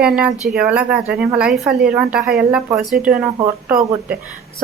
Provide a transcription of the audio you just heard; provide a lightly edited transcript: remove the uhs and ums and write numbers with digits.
ಎನರ್ಜಿಗೆ ಒಳಗಾದರೆ ನಿಮ್ಮ ಲೈಫಲ್ಲಿ ಇರುವಂತಹ ಎಲ್ಲ ಪಾಸಿಟಿವ್ನು ಹೊರಟೋಗುತ್ತೆ.